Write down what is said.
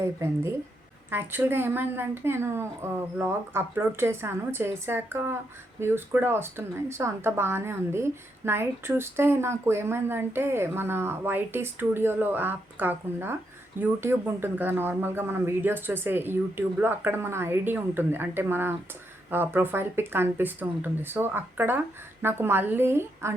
అయిపోయింది. యాక్చువల్గా ఏమైందంటే నేను వ్లాగ్ అప్లోడ్ చేశాను. చేశాక వ్యూస్ కూడా వస్తున్నాయి. సో అంత బాగానే ఉంది. నైట్ చూస్తే నాకు ఏమైందంటే మన వైటీ స్టూడియోలో యాప్ కాకుండా యూట్యూబ్ ఉంటుంది కదా, నార్మల్గా మనం వీడియోస్ చేసే యూట్యూబ్లో అక్కడ మన ఐడి ఉంటుంది, అంటే మన ప్రొఫైల్ పిక్ కనిపిస్తూ ఉంటుంది. సో అక్కడ నాకు మళ్ళీ